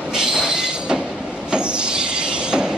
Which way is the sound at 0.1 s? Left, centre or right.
Centre.